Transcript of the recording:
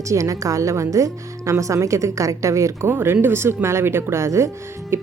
ஏன்னா காலைல வந்து நம்ம சமைக்கிறதுக்கு கரெக்டாகவே இருக்கும். 2 விசிலுக்கு மேலே விடக்கூடாது.